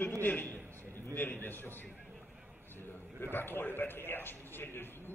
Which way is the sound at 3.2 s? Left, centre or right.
Left.